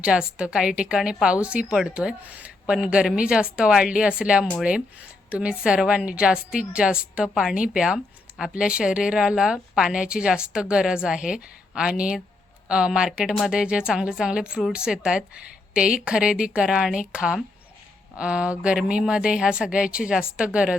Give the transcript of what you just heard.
जास्त. काही ठिकाणी पाऊसही पडतो आहे, पण गरमी जास्त वाढली असल्यामुळे तुम्ही सर्वांनी जास्तीत जास्त पाणी प्या. आपल्या शरीराला पाण्याची जास्त गरज आहे आणि मार्केटमध्ये जे चांगले चांगले फ्रूट्स येत आहेत तेही खरेदी करा आणि खा. गरमीमध्ये ह्या सगळ्याची जास्त गरज.